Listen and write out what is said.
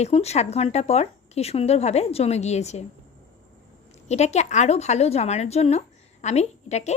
দেখুন 7 ঘন্টা পর কি সুন্দরভাবে জমে গিয়েছে। এটাকে আরও ভালো জমানোর জন্য আমি এটাকে